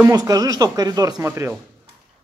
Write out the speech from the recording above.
Ему скажи, чтоб коридор смотрел.